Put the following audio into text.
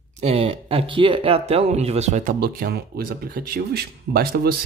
Aqui é a tela onde você vai estar bloqueando os aplicativos. Basta você